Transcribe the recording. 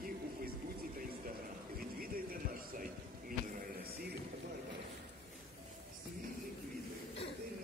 У Фейсбуці та Інстаграм. Відвідайте наш сайт. Мінеральна сіль Барбара. Свіжі квіти.